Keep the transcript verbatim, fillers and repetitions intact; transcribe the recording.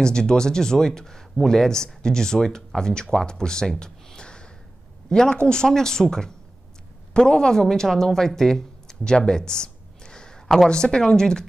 De doze a dezoito, mulheres de dezoito a vinte e quatro por cento. E ela consome açúcar. Provavelmente ela não vai ter diabetes. Agora, se você pegar um indivíduo que